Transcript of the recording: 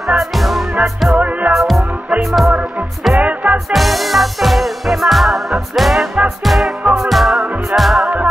De una chola un primor, de esas de la tez quemada, de esas que con la mirada.